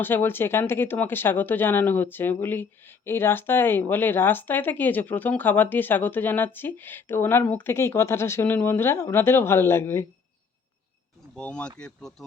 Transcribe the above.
মশাই বলছে এখান থেকেই তোমাকে স্বাগত জানানো হচ্ছে। আমি বলি এই রাস্তায়? বলে রাস্তায় তো কী হয়েছে, প্রথম খাবার দিয়ে স্বাগত জানাচ্ছি। তো ওনার মুখ থেকেই কথাটা শুনুন বন্ধুরা, আপনাদেরও ভালো লাগবে। বৌমাকে প্রথম।